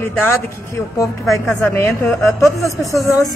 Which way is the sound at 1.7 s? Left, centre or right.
Left.